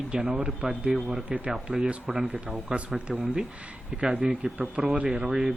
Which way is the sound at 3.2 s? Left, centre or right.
Centre.